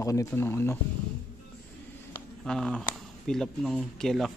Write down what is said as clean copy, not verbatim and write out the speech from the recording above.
Ako nito ng ano, fill up ng Kiela.